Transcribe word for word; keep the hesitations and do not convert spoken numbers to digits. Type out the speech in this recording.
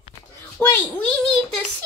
Wait, we need the